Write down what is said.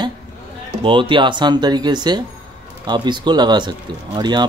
बहुत ही आसान तरीके से आप इसको लगा सकते हो। और यहाँ।